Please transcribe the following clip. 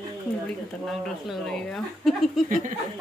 बड़ी खतरनाक ड्रेस लग रही है।